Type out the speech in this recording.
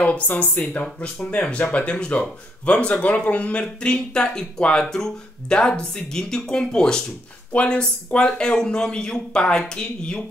A opção C, então respondemos, já batemos logo. Vamos agora para o número 34, dado o seguinte composto. Qual é o nome IUPAC?